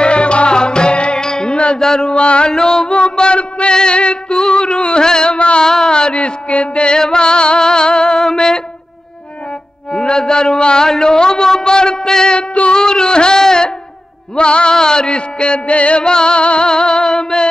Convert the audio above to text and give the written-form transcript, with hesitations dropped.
देवा में। नजर वालों वो बरते तूर है वारिस के देवा में। नजर वालों वो बरते तूर है वारिस के देवा में।